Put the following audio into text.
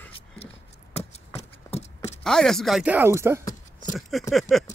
Ay, azúcar, te va a gustar.